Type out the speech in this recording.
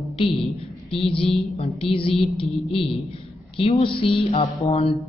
T, TG TG TE, QC upon.